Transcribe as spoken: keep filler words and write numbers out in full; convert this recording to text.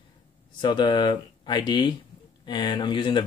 So the I D, and I'm using the